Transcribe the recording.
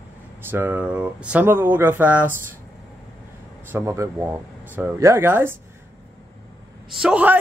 So some of it will go fast, some of it won't. So yeah, guys. SoHi